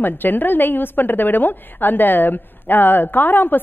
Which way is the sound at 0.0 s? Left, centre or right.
Left.